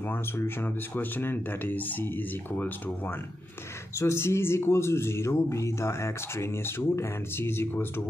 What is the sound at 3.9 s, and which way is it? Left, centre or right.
Speech, left.